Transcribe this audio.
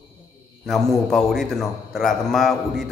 နမိၢ်ပၢ်အိၣ်ဒ်တနီၤ, သရၣ်သမါအိၣ်ဒ်တ